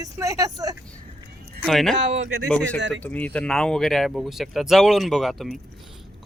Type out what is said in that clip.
नाही असं. होय ना? गाव वगैरे बघू शकता शेजारी. तुम्ही, इथं नाव वगैरे आहे, बघू शकता. जवळून बघा तुम्ही.